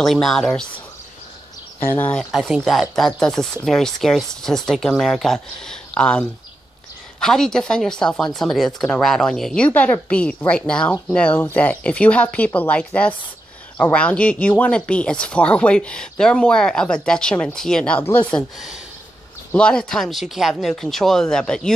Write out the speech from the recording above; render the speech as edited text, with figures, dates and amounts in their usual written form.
Really matters. And I think that that's a very scary statistic in America. How do you defend yourself on somebody that's going to rat on you? You better be right now, know that if you have people like this around you, you want to be as far away. They're more of a detriment to you. Now, listen, a lot of times you have no control of that, but you